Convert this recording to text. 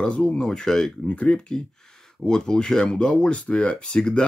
Разумного, чай не крепкий. Вот, получаем удовольствие. Всегда.